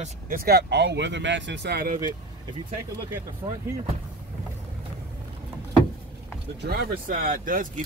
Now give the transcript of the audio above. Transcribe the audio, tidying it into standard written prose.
It's got all weather mats inside of it. If you take a look at the front here, the driver's side does give